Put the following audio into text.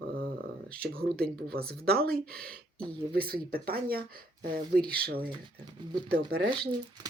щоб грудень був у вас вдалий і ви свої питання вирішили. Будьте обережні.